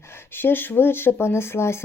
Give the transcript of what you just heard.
Ще швидше понеслася.